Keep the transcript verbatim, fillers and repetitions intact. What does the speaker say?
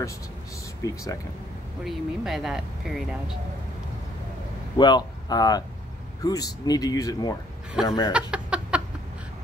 Speak second. What do you mean by that, Perry Dodge? Well, uh, who's need to use it more in our marriage?